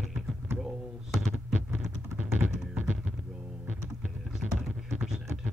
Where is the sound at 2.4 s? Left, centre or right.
Right.